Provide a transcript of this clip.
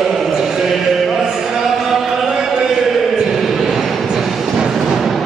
Sebastian.